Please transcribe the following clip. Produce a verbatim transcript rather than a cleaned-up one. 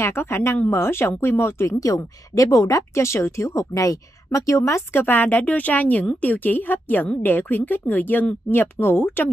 Có khả năng mở rộng quy mô tuyển dụng để bù đắp cho sự thiếu hụt này, mặc dù Moscow đã đưa ra những tiêu chí hấp dẫn để khuyến khích người dân nhập ngũ trong.